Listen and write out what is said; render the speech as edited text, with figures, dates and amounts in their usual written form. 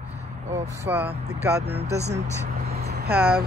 Of the garden doesn't have